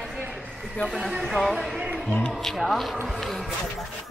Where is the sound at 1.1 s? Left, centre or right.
Centre.